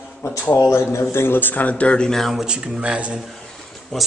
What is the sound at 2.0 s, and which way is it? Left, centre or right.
Speech, centre.